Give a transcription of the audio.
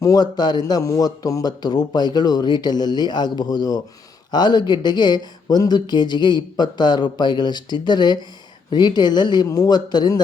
36ರಿಂದ 39 ರೂಪಾಯಿಗಳು ರಿಟೇಲಲ್ಲಿ ಆಗಬಹುದು. ಆಲೂಗೆಡ್ಡೆಗೆ 1 ಕೆಜಿಗೆ 26 ರೂಪಾಯಿಗಳಷ್ಟಿದ್ದರೆ ರಿಟೇಲಲ್ಲಿ 30ರಿಂದ.